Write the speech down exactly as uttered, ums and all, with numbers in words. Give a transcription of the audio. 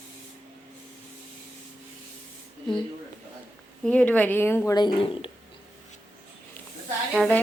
ഈ ഒരു വരിയും കൂടെ ഇനിയുണ്ട്. അവിടെ.